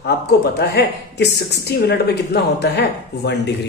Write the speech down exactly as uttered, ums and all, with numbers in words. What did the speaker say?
आपको पता है कि साठ मिनट में कितना होता है? One degree.